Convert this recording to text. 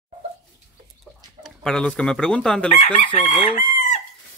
Para los que me preguntan de los Kelso Gold,